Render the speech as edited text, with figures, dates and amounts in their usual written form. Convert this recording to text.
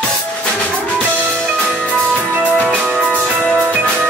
(no speech)